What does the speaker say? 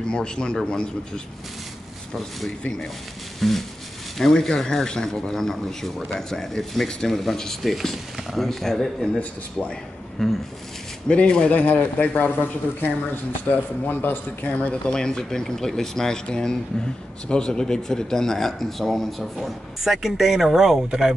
More slender ones, which is supposed to be female. And we've got a hair sample, but I'm not real sure where that's at. It's mixed in with a bunch of sticks. We just have it in this display. But anyway, they brought a bunch of their cameras and stuff, and one busted camera that the lens had been completely smashed in. Supposedly Bigfoot had done that, and so on and so forth. Second day in a row that I've